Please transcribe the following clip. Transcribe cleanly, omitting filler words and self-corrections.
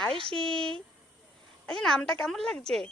আয়ুষী, আচ্ছা নামটা কেমন লাগছে?